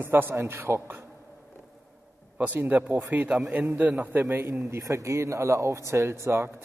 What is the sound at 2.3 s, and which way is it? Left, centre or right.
A man's voice, right.